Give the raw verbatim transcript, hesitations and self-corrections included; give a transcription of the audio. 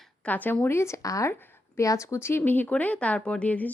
কাঁচামরিচ আর পেঁয়াজ কুচি মিহি করে, তারপর দিয়েছি।